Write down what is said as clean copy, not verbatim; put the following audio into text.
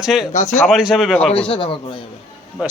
গাছে খাবার হিসাবে ব্যবহার করা যাবে।